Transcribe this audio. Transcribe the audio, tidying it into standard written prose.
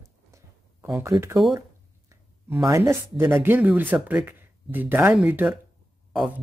Concrete cover minus, then again we will subtract the diameter of